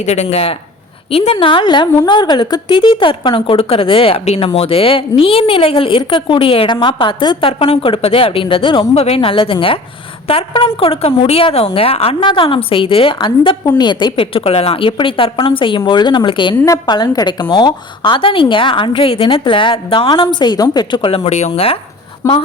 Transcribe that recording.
செய்திடுங்க. இந்த நாளில் முன்னோர்களுக்கு திதி தர்ப்பணம் கொடுக்கறது அப்படின்னும் போது நீர்நிலைகள் இருக்கக்கூடிய இடமா பார்த்து தர்ப்பணம் கொடுப்பது அப்படின்றது ரொம்பவே நல்லதுங்க. தர்ப்பணம் கொடுக்க முடியாதவங்க அன்னதானம் செய்து அந்த புண்ணியத்தை பெற்றுக்கொள்ளலாம். எப்படி தர்ப்பணம் செய்யும் பொழுது நம்மளுக்கு என்ன பலன் கிடைக்குமோ அதை நீங்கள் அன்றைய தினத்துல தானம் செய்தும் பெற்றுக்கொள்ள முடியுங்க.